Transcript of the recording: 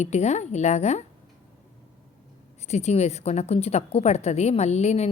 నీట్గా ఇలాగా స్టిచ్చింగ్ వేసుకో. నాకు కొంచెం తక్కువ పడుతుంది. మళ్ళీ నేను.